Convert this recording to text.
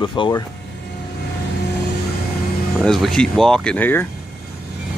Before. As we keep walking here.